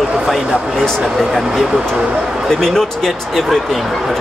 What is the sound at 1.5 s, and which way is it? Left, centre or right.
Speech, centre.